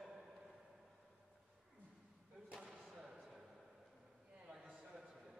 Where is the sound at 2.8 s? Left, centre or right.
Centre.